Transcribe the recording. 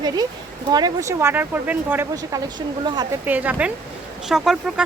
ঘরে বসে অর্ডার করবেন, ঘরে বসে কালেকশনগুলো হাতে পেয়ে যাবেন। সকল প্রকার।